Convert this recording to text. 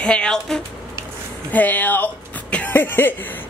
Help. Help.